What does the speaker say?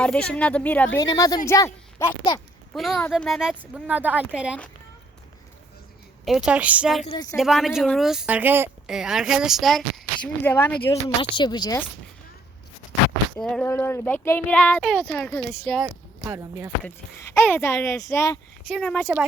Kardeşimin adı Mira, benim adım Can. Bekle. Bunun adı Mehmet, bunun adı Alperen. Evet arkadaşlar, devam ediyoruz. Arkadaşlar şimdi devam ediyoruz, maç yapacağız. Bekleyin biraz. Evet arkadaşlar. Pardon, biraz kötü. Evet arkadaşlar, şimdi maça